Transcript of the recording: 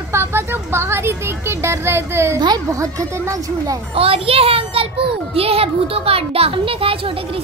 पापा तो बाहर ही देख के डर रहे थे। भाई बहुत खतरनाक झूला है। और ये है अंकल पू, ये है भूतों का अड्डा। हमने खाया छोटे।